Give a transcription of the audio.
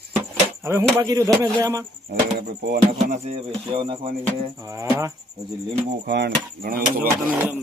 હવે હું બાકી રહ્યું ધર્મેશભાઈ આમાં? હવે આપણે પૌવા નાખવાના છે, પછી સેવ નાખવાની છે. પછી લીંબુ, ખાંડ, ઘણું વસ્તુ બાકી. તમે.